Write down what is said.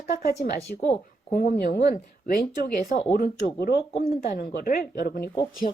착각하지 마시고 공업용은 왼쪽에서 오른쪽으로 꼽는다는 거를 여러분이 꼭 기억.